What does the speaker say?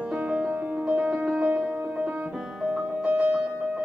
(no speech)